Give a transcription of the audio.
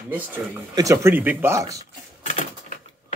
Mystery. It's a pretty big box.